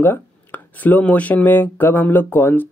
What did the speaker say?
slow motion में कब हम लोग कौन